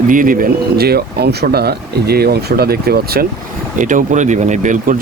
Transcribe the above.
দিয়ে দিবেন। যে অংশটা, এই যে অংশটা দেখতে পাচ্ছেন, এটা উপরে দিবেন। এই বেলকোর।